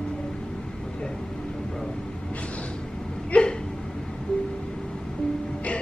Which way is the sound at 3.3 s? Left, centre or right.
Left.